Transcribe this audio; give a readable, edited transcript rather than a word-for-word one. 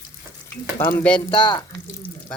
Pambenta.